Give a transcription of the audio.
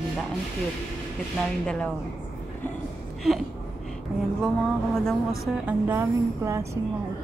Ang cute. Cute namin dalawa. Ayan po mga kamadam ko sir, ang daming klaseng mga.